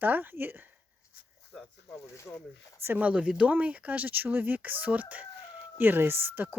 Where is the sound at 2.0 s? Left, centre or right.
Left.